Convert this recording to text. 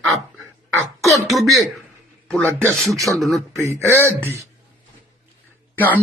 A contribué pour la destruction de notre pays. Eh dit.